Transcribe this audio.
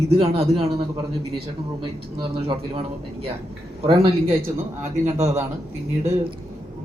ഇത് കാണും അത് കാണും എന്നൊക്കെ പറഞ്ഞ് ബിനീഷേട്ടൻ റൂംമേറ്റ് എന്ന് പറഞ്ഞ ഷോർട്ട് ഫിലിമാണ് എനിക്ക് കുറേ എണ്ണം ലിങ്ക് അയച്ചു തന്നു. ആദ്യം കണ്ടത് അതാണ്. പിന്നീട്.